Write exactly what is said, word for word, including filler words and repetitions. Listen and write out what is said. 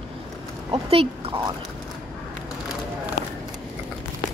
Oh, thank God.